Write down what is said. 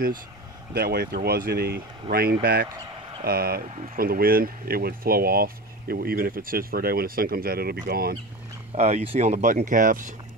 That way, if there was any rain back from the wind, it would flow off. Even if it sits for a day, when the sun comes out, it'll be gone. You see on the button caps,